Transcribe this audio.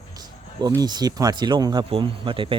บ่มีคลิปฮอดสิลงครับผมบ่ได้ไป